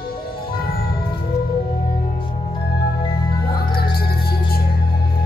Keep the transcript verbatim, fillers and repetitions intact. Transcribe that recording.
Welcome to the future.